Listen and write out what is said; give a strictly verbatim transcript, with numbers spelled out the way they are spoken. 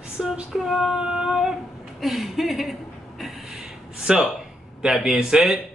Subscribe. So, that being said,